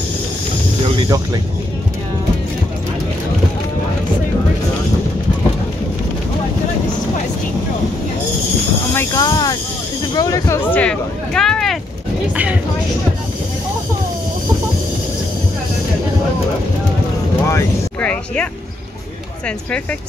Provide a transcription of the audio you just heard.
The Ugly Duckling. Yeah. Oh, I feel like this is quite a steep drop. Oh my god, there's a roller coaster. Gareth! Right. Great, yeah. Sounds perfect.